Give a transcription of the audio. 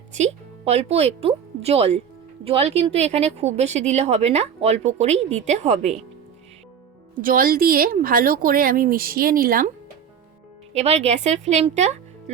অল্প একটু জল। জল কিন্তু এখানে খুব বেশি দিলে হবে না, অল্প করেই দিতে হবে। জল দিয়ে ভালো করে আমি মিশিয়ে নিলাম। এবার গ্যাসের ফ্লেমটা